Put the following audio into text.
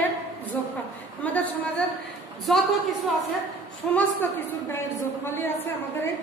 যোগফল। আমাদের সমাজের যত কিছু আছে সমস্ত কিছুর ব্যয়ের যোগফলই আছে আমাদের এই।